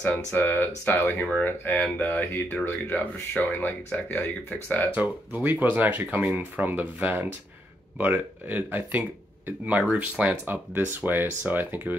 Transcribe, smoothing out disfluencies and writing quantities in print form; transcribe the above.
Sense style of humor, and he did a really good job of showing like exactly how you could fix that. So the leak wasn't actually coming from the vent, but I think my roof slants up this way, so I think it